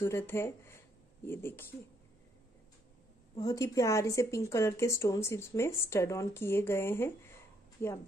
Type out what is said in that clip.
खूबसूरत है। ये देखिए, बहुत ही प्यारे से पिंक कलर के स्टोन्स इसमें स्टड ऑन किए गए हैं। ये आप।